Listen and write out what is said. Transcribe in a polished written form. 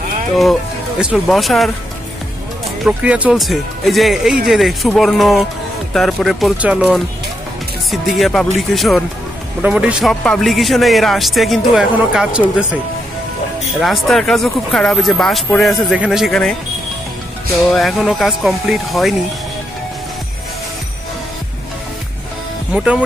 তো স্টল বসার প্রক্রিয়া চলছে। এই যে সুবর্ণ, তারপরে পরিচালন, সিদ্দিকিয়া পাবলিকেশন, মোটামুটি সব পাবলিকেশনে এরা আসছে, কিন্তু এখনো কাজ চলতেছে। রাস্তার কাজও খুব খারাপ, যে বাঁশ পড়ে আছে যেখানে সেখানে, তো এখনো কাজ কমপ্লিট হয়নি। মোটামুটি।